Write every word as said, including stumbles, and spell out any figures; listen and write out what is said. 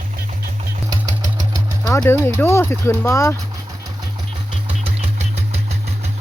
เอาดึงอีกดูสิขึ้นบ่